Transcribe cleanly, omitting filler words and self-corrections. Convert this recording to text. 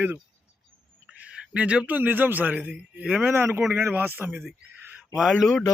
నేను చెప్తుంది నిజం సార్, ఇది ఏమైనా అనుకోండి కానీ వాస్తవం ఇది. వాళ్ళు.